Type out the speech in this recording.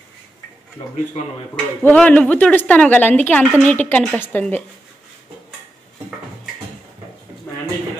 డబ్బులు ఇచ్చుకున్నాం ఎప్పుడు. ఓహో, నువ్వు తుడుస్తాను కదా, అందుకే అంత నీట్గా కనిపిస్తుంది.